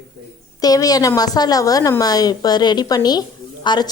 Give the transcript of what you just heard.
தேவையான மசாலாவை நம்ம இப்போ ரெடி பண்ணி அரைச்சி.